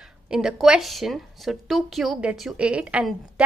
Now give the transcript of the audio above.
in the question. So 2 cube gets you 8, and